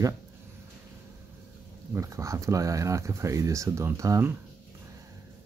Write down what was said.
Marka waxaan filayaa inaad ka faa'iideysan doontaan.